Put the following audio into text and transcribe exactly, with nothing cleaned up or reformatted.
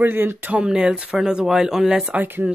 Brilliant thumbnails for another while unless I can.